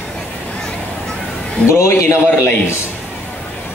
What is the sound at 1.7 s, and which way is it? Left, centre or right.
Speech, left.